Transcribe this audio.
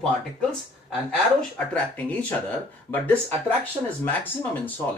Particles and arrows attracting each other, but this attraction is maximum in solid.